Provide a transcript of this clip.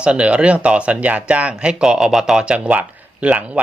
เสนอเรื่องต่อสัญญาจ้างให้กอบต.จังหวัดหลังวัน